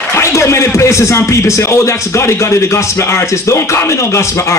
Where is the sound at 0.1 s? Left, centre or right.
Left.